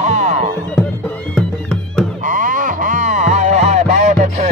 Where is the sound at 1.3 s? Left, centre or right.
Centre.